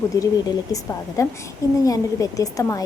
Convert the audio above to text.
പുതിയൊരു വീഡിയോയിലേക്ക് സ്വാഗതം. ഇന്ന് ഞാനൊരു വ്യത്യസ്തമായ